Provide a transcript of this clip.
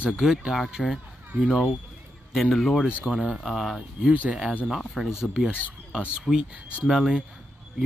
A good doctrine, then the Lord is going to use it as an offering. It's going to be a sweet smelling,